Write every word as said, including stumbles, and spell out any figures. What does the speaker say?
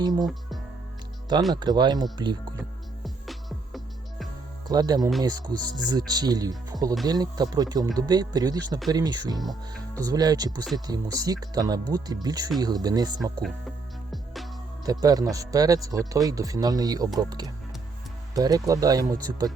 Та накриваємо плівкою. Кладемо миску з чилі в холодильник та протягом доби періодично перемішуємо, дозволяючи пустити йому сік та набути більшої глибини смаку. Тепер наш перець готовий до фінальної обробки. Перекладаємо цю